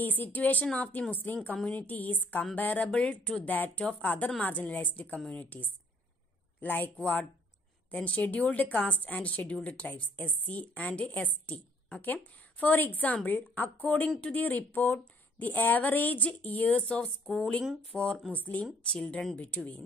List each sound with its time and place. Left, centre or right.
0.0 s a woman's voice: left; by 18.3 s centre
18.3 s a woman's voice: left